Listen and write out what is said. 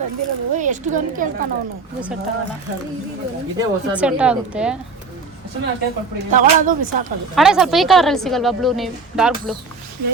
ತಂದಿರೋದು ಎಷ್ಟು ಗನ್ ಕೇಳ್ತಾನ ಅವನು. ಇದು ಸೆಟ್ ಆಗಲ್ಲ, ಇದು ಸೆಟ್ ಆಗುತ್ತೆ. ತಗೊಳ್ಳೋದು ಬಿಸಾಕೋದು. ಅಣ್ಣ, ಸ್ವಲ್ಪ ಈ ಕಲರಲ್ಲಿ ಸಿಗಲ್ವಾ? ಬ್ಲೂ, ನೀವು ಡಾರ್ಕ್ ಬ್ಲೂ.